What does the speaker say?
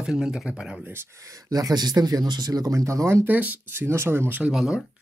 Fácilmente reparables. La resistencia, no sé si lo he comentado antes, si no sabemos el valor,